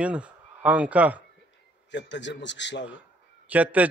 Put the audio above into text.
Hanka. Katta Jirmiz qishlog'i. Katta.